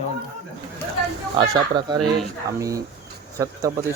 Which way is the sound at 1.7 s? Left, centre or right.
Centre.